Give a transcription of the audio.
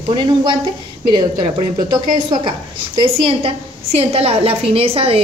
Ponen un guante, mire doctora, por ejemplo, toque esto acá. Entonces sienta la fineza de